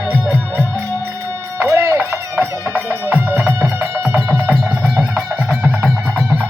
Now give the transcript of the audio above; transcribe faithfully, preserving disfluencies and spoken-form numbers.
போடே.